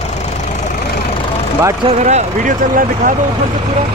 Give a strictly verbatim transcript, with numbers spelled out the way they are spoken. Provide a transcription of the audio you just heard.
बादशाह जरा वीडियो चल रहा है, दिखा दो ऊपर से पूरा।